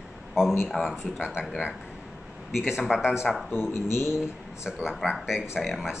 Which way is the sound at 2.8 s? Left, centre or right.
Centre.